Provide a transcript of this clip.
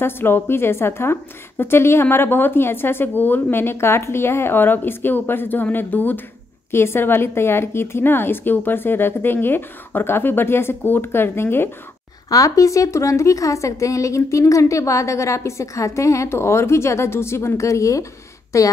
Sloppy जैसा था। तो चलिए हमारा बहुत ही अच्छा से गोल मैंने काट लिया है और अब इसके ऊपर से जो हमने दूध केसर वाली तैयार की थी ना, इसके ऊपर से रख देंगे और काफ़ी बढ़िया से कोट कर देंगे। आप इसे तुरंत भी खा सकते हैं, लेकिन 3 घंटे बाद अगर आप इसे खाते हैं तो और भी ज़्यादा जूसी बनकर ये तैयार।